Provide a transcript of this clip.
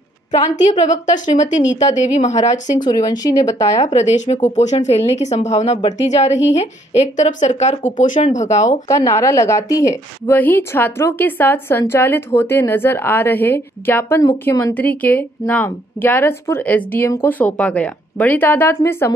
प्रांतीय प्रवक्ता श्रीमती नीता देवी महाराज सिंह सूर्यवंशी ने बताया, प्रदेश में कुपोषण फैलने की संभावना बढ़ती जा रही है। एक तरफ सरकार कुपोषण भगाओ का नारा लगाती है, वहीं छात्रों के साथ संचालित होते नजर आ रहे ज्ञापन मुख्यमंत्री के नाम ग्यारसपुर SDM को सौंपा गया। बड़ी तादाद में समूह।